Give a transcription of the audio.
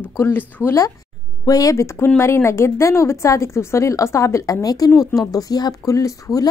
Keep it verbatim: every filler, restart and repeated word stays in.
بكل سهولة، وهي بتكون مرنة جدا وبتساعدك توصلي لأصعب الأماكن وتنظفيها بكل سهولة.